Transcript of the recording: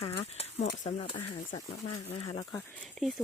เหมาะสำหรับอาหารสัตว์มากๆนะคะ แล้วก็ที่